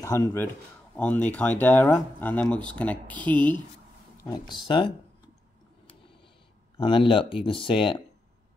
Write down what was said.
800 on the Kydera, and then we're just going to key like so, and then look, you can see it.